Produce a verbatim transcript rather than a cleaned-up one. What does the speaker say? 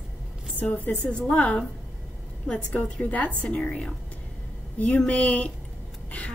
So if this is love, let's go through that scenario. You may